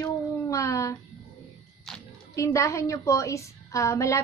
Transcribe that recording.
Yung tindahan nyo po is malapit.